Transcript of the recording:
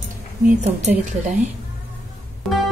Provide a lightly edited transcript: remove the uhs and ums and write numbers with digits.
मी चमचा घेतलेला आहे.